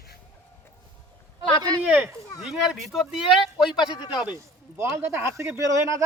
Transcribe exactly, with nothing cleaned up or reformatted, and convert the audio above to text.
হাতে নিয়ে রিংয়ের ভিতর দিয়ে ওই পাশে যেতে হবে, বল যাতে হাত থেকে বের হয়ে না যায়।